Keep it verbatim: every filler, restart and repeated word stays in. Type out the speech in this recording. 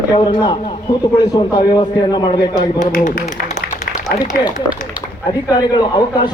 ಅವರನ್ನ ಕೂತುಕೊಳ್ಳಿಸುವಂತಹ ವ್ಯವಸ್ಥೆಯನ್ನ ಮಾಡಬೇಕಾಗಿ ಬರಬಹುದು. ಅದಕ್ಕೆ ಅಧಿಕಾರಿಗಳು ಅವಕಾಶ.